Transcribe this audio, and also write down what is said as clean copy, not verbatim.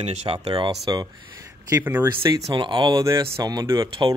Finish out there also. Keeping the receipts on all of this, so I'm gonna do a total.